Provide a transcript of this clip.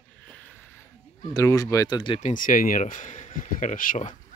Дружба — это для пенсионеров. Хорошо.